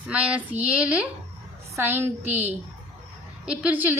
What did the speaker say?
Minus 7 sign D. இப்போ பிரித்து.